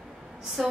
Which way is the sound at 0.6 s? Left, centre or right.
Centre.